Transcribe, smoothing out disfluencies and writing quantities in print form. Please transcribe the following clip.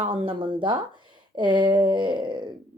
Anlamında.